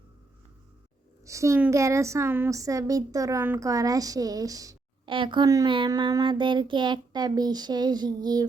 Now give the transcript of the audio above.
সিঙ্গারা সমোসা বিতরণ করা শেষ। এখন ম্যাম আমাদেরকে একটা বিশেষ গিফট।